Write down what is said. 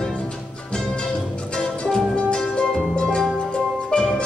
(no speech)